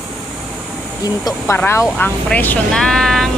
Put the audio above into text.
Ginto pa raw ang presyo ng